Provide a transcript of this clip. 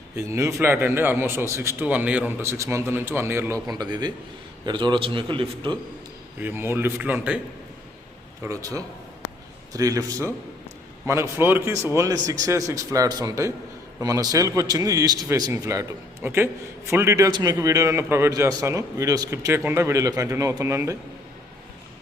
ఇది new flat అండి. Almost 6 to 1 year ఉంటుంది. 6 మంత్ నుంచి వన్ ఇయర్ లోపు ఉంటుంది ఇది. ఇక్కడ చూడొచ్చు మీకు లిఫ్ట్. ఇవి మూడు లిఫ్ట్లు ఉంటాయి, చూడొచ్చు, త్రీ లిఫ్ట్స్. మనకు ఫ్లోర్కి ఓన్లీ 6 6 ఫ్లాట్స్ ఉంటాయి. మన సేల్కి వచ్చింది east facing flat. Okay, full details మీకు వీడియోలోనే ప్రొవైడ్ చేస్తాను. వీడియో స్కిప్ చేయకుండా వీడియోలో కంటిన్యూ అవుతుందండి.